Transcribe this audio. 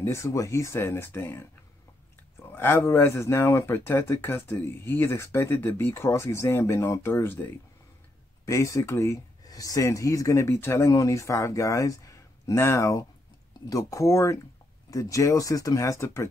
And this is what he said in the stand. So Alvarez is now in protective custody. He is expected to be cross-examined on Thursday. Basically, since he's going to be telling on these five guys, now the court, the jail system has to